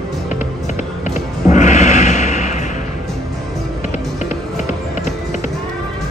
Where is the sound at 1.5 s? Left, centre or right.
Left.